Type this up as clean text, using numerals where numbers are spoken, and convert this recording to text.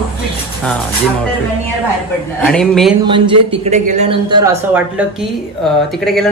हा, gym outfit. 1 year बाहेर पडणार. आणि मेन म्हणजे तिकडे गेल्यानंतर असं वाटलं की तिकडे गेल्यानंतर.